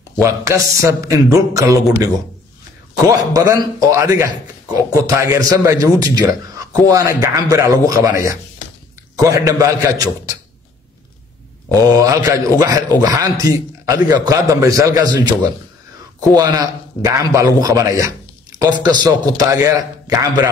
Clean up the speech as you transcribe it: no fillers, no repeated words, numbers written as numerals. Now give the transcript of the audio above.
Waa qasab in dhulka lagu dhigo. Koox badan oo adiga ku taageersan baa Jabuuti jira, kuwaana gacan bira lagu qabanaya. Koox dhan baa halkaa joogta oo halkaa ugaxaantii adiga kaa dambaysa halkaas joogan, kuwaana gacan baa lagu qabanaya. Qof kastoo ku taageera gacan bira.